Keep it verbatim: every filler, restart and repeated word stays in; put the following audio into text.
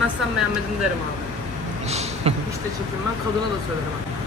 Beğenmezsen beğenmedim derim abi. Hiç de çekinmem. Kadına da söylerim.